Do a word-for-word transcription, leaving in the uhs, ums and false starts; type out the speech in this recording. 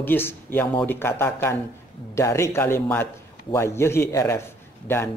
Yang mau dikatakan dari kalimat Wayehi Eref dan.